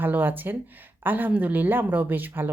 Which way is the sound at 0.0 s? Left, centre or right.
Right.